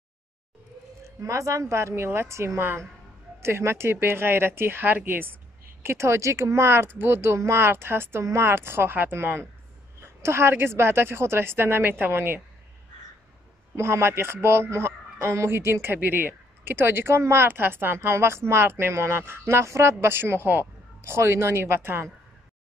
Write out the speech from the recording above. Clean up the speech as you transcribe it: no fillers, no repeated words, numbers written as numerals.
Мазан бар миллати ман туҳмати беғайратӣ ҳаргиз, ки тоҷик мард буду мард ҳасту мард хоҳад монд. Ту ҳаргиз ба ҳадафи худ расида наметавонӣ. Муҳаммад Иқбол, Муҳиддин Кабирӣ. Ки тоҷикон мард ҳастанд, ҳамавақт мард мемонанд. Нафрат ба шумоҳо, хоинони ватан.